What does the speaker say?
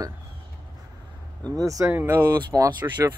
And this ain't no sponsorship.